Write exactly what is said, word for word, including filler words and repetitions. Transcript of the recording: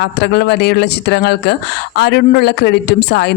യാത്രകൾ വരെയുള്ള ചിത്രങ്ങൾക്ക് അരുണിനുള്ള ക്രെഡിറ്റും സായി.